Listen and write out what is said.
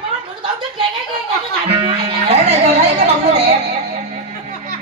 Để đây cho thấy cái bông nó đẹp.